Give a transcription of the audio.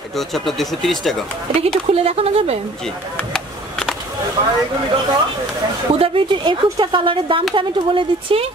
এটা হচ্ছে আপনার 230 টাকা। এটা কি একটু খুলে দেখানো যাবে? জি। হুদা বিউটির 21টা কালারের দামটা আমি একটু বলে দিচ্ছি।